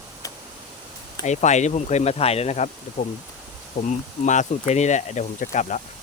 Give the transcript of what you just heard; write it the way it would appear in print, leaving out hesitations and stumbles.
ไอ้ไฟนี่ผมเคยมาถ่ายแล้วนะครับเดี๋ยวผมมาสุดแค่นี้แหละเดี๋ยวผมจะกลับแล้ว